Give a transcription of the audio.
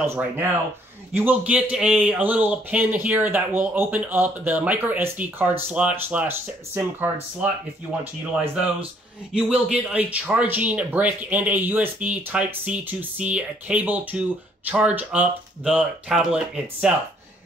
Right now. You will get a little pin here that will open up the micro SD card slot slash SIM card slot if you want to utilize those. You will get a charging brick and a USB Type-C to C cable to charge up the tablet itself.